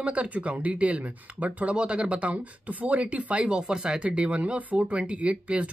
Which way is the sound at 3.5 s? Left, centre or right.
Right.